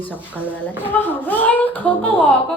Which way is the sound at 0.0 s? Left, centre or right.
Centre.